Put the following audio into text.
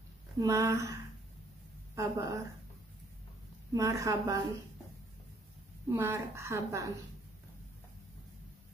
Marhaban. Marhaban. Marhaban.